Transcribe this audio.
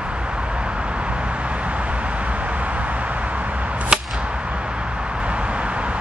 (no speech)